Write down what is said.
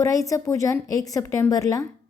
गौराईचं पूजन 1 सप्टेंबरला.